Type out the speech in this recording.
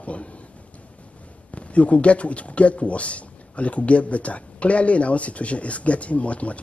It could get worse and it could get better. Clearly, in our own situation, it's getting much, much